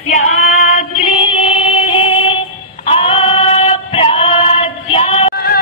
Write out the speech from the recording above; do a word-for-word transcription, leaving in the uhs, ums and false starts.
याग्नेः. आप्राद्या.